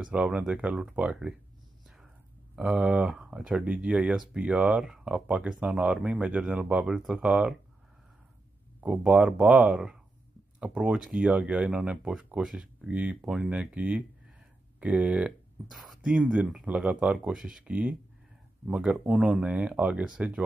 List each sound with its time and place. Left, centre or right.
0.1 s speech: right
2.5 s speech: centre
4.1 s speech: centre
4.4 s speech: right
7.0 s speech: centre
9.0 s speech: centre
11.0 s speech: centre
11.2 s speech: right
15.7 s speech: centre
16.0 s speech: centre
17.3 s speech: centre
17.6 s speech: right